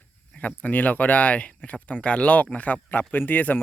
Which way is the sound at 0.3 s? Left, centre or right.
Left.